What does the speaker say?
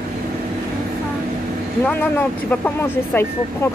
Non, non, non, tu vas pas manger ça. Il faut prendre.